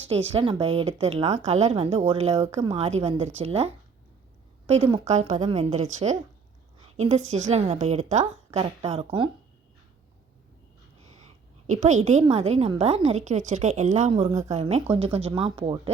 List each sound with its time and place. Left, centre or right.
0.3 s a woman's voice: right
11.6 s a woman's voice: right